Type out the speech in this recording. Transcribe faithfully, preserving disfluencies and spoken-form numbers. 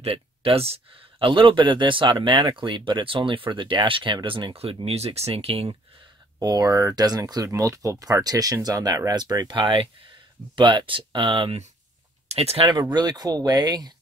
That does a little bit of this automatically, but it's only for the dash cam. It doesn't include music syncing or doesn't include multiple partitions on that Raspberry Pi. But um, it's kind of a really cool way.